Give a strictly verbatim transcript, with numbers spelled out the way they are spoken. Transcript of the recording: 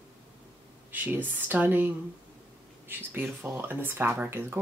She is stunning. She's beautiful, and this fabric is gorgeous.